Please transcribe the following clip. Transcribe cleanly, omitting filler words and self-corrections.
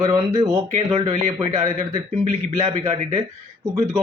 இவர் வந்து ஓகேன்னு சொல்லிட்டு வெளியே போயிட்டு அதுக்கடுத்து பிம்பிளிக்கு பிலாப்பி காட்டிட்டு குக் வித்.